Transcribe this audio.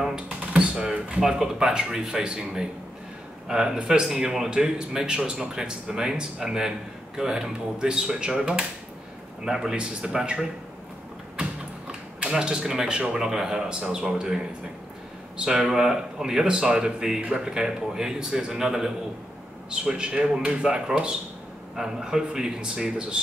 So I've got the battery facing me. And the first thing you're going to want to do is make sure it's not connected to the mains, and then go ahead and pull this switch over, and that releases the battery. And that's just going to make sure we're not going to hurt ourselves while we're doing anything. So on the other side of the replicator port here, you'll see there's another little switch here. We'll move that across, and hopefully you can see there's a